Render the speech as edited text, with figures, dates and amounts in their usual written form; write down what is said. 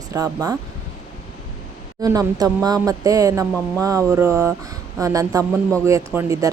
ದಸರಾ ಹಬ್ಬ. ನಮ್ಮ ತಮ್ಮ ಮತ್ತು ನಮ್ಮಮ್ಮ ಅವರು ನನ್ನ ತಮ್ಮನ ಮಗು ಎತ್ಕೊಂಡಿದ್ದಾರೆ.